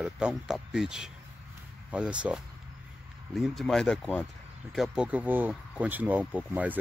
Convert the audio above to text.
Tá um tapete. Olha só. Lindo demais da conta. Daqui a pouco eu vou continuar um pouco mais.